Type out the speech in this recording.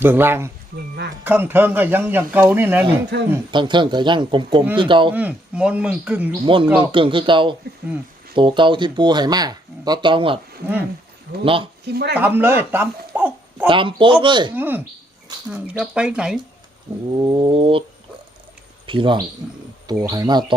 เบื้องล่าง เบื้องล่าง ข้างเทิงก็ยังอย่างเก่านี่นะนี่ เทิง ทั้งเทิงก็ยังกลมๆคือเก่า มนมึงกึ่งอยู่ ม่นมึงเกิ่งคือเก่า ตัวเก่าที่ปูให้มาต่อตองวดเนาะ ทิมบ่ได้ ตำเลยตำป๊อกป๊อก ตามโป๊กเลย อย่าไปไหน โอ้พี่น้องตัวให้มาต